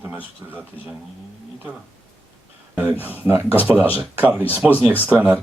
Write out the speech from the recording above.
Mecz za tydzień i tyle. Na gospodarzy. Karlis Muiznieks, trener.